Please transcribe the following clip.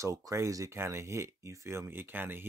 So crazy, it kind of hit, you feel me? It kind of hit.